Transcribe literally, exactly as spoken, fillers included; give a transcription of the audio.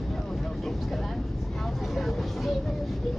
Look at them.